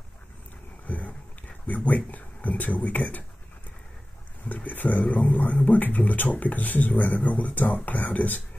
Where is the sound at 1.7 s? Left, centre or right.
Left.